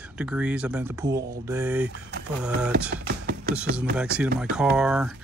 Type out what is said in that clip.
degrees. I've been at the pool all day, but this was in the backseat of my car.